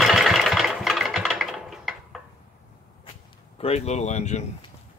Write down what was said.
Great little engine.